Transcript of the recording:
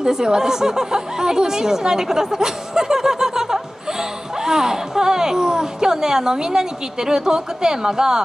ですよ、私。あ、どうしよう。しないでください。はい。はい。今日ね、みんなに聞いてるトークテーマが。